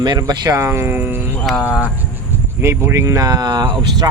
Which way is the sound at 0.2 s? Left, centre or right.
Right.